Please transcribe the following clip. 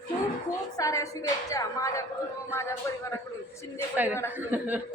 खूप खूप साऱ्या शुभेच्छा माझ्याकडून व माझ्या परिवाराकडून, शिंदे परिवाराकडून.